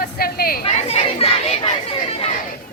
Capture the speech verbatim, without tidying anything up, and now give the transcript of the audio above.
సమస్యల్ని.